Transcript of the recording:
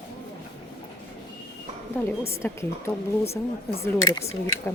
Далі ось такий топ-блуза з люрексової тканини.